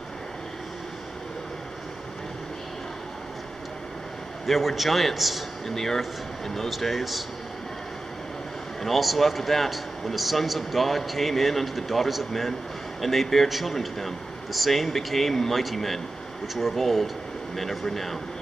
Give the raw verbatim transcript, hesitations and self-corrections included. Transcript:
There were giants in the earth in those days. And also after that, when the sons of God came in unto the daughters of men, and they bare children to them, the same became mighty men, which were of old men of renown.